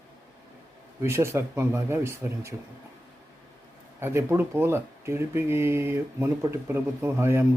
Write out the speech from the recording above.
విషసర్పంలాగా విస్తరించి ఉంది. అది ఎప్పుడు పోల. టీడీపీ మునుపటి ప్రభుత్వం హయాంలో.